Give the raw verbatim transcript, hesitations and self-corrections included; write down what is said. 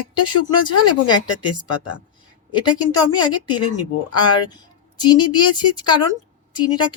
একটা শুকনো ঝাল এবং একটা তেজপাতা। এটা কিন্তু আমি আগে তেলে নিব। আর চিনি দিয়েছি কারণ চিনিটা।